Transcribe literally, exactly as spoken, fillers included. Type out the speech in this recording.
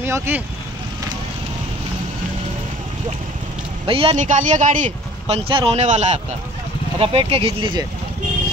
की। भैया निकालिए गाड़ी, पंचर होने वाला है आपका, रपेट के खींच लीजिए।